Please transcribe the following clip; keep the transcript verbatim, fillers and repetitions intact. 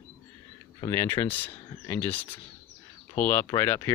From the entrance and just pull up right up here.